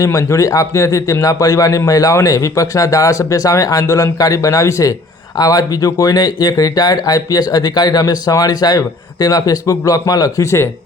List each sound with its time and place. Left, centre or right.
0.0 s speech: left